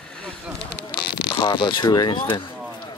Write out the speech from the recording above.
Каарда чүрүп.